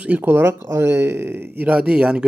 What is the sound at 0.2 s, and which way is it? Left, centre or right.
Speech, right.